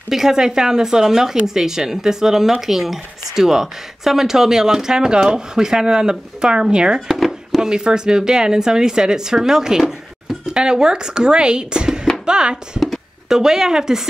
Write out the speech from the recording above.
Because I found this little milking station, this little milking stool. Someone told me a long time ago, we found it on the farm here when we first moved in, and somebody said it's for milking. And it works great, but the way I have to sit